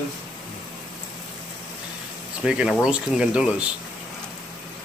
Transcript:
He's making a roast con gandules.